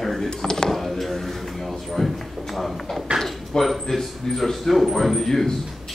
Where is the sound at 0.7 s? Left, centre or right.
Centre.